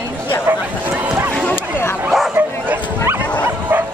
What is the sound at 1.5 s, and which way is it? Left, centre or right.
Dog, left.